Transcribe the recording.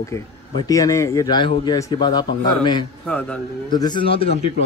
Okay, भट्टी यानी ये dry हो गया, इसके बाद आप अंगार में हाँ, डाल देंगे। तो this is not the complete.